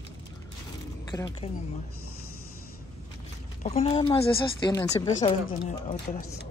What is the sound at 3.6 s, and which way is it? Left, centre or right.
Speech, centre.